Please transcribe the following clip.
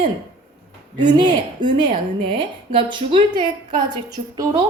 은혜, 은혜야, 은혜. 그러니까 죽을 때까지 죽도록.